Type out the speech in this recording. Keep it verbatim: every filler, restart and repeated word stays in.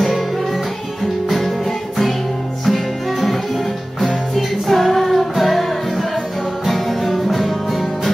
ไหม เรื่องจริงใช่ไหม ที่เธอมาปรากฏตัว